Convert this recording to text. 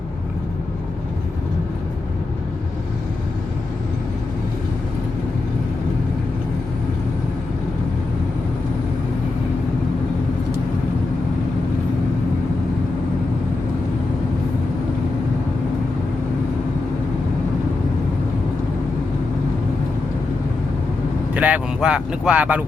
ทีแรกผมว่านึกว่าบางลูก